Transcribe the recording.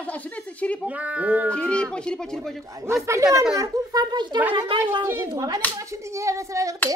Hazvinetsi, chiripo. Chiripo, chiripo, chiripo. Pane vanhu vari kufamba vachitaura mai wangu. Vanenge vachindinyeya vese vaya kuti.